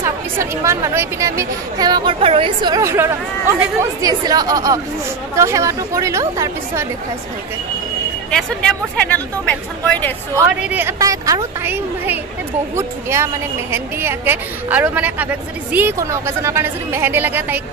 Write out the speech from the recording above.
পিছত ইমান মানুহ, এইপিনে আমি সেৱা কৰিব ৰৈ আছোঁ আৰু পষ্ট দি আছিলোঁ। তো সেৱাটো কৰিলোঁ, তাৰপিছত দেখুৱাইছোঁ ভালকৈ। দেচোন দে, মোৰ চেনেলটো মেনশ্যন কৰি দেচোন। অঁ, দে দে। তাই আৰু তাই সেই বহুত ধুনীয়া মানে মেহেন্দি আঁকে আৰু মানে কাৰোবাক যদি যিকোনো অকেজনৰ কাৰণে যদি মেহেন্দি লাগে তাইক।